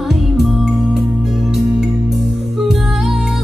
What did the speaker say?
Màu.